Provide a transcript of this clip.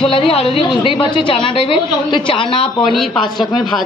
ছোলা দিয়ে আলু দিয়ে বুঝতেই পারছো চানা টাইপের। তো চানা পনির 5 রকমের ভাজা।